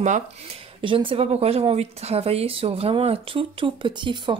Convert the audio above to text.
Je ne sais pas pourquoi j'avais envie de travailler sur vraiment un tout tout petit format.